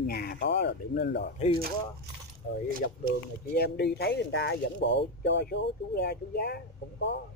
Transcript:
Nhà có, rồi điện lên lò thiêu có, rồi dọc đường rồi chị em đi thấy người ta dẫn bộ cho số chú ra chú giá cũng có.